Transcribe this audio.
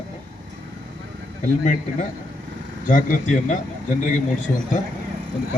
ಹೆಲ್ಮೆಟ್ನ ಜಾಗೃತಿಯನ್ನ ಜನರಿಗೆ ಮೂಡಿಸುವಂತ ಒಂದು.